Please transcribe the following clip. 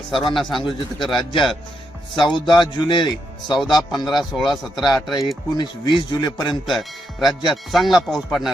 सर्वांना सांगू इच्छितो की राज्यात 14 जुलै, 14, 15, 16, 17, 18, 19, 20 जुलैपर्यंत राज्यात चांगला पाऊस पडणार.